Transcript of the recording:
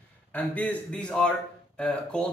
And these are called